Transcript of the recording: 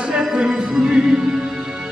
Set them free.